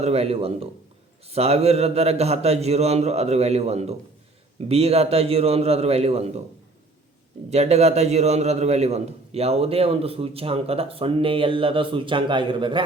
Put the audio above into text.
ಅದ್ರ ವ್ಯಾಲ್ಯೂ 1. ಸಾವಿರದ ಘಾತ 0 ಅಂದರೂ ಅದ್ರ ವ್ಯಾಲ್ಯೂ 1. ಬಿ ಘಾತ 0 ಅಂದ್ರೆ ಅದ್ರ ವ್ಯಾಲ್ಯೂ 1. ಜಡ್ ಘಾತ 0 ಅಂದ್ರೆ ಅದ್ರ ವ್ಯಾಲ್ಯೂ 1. ಯಾವುದೇ ಒಂದು ಸೂಚ್ಯಾಂಕದ ಸೊನ್ನೆಯಲ್ಲದ ಸೂಚ್ಯಾಂಕ ಆಗಿರ್ಬೇಕಾದ್ರೆ.